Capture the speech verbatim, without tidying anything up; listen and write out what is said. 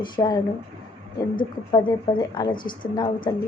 విషయాలను ఎందుకు పదే పదే ఆలోచిస్తున్నావు తల్లి?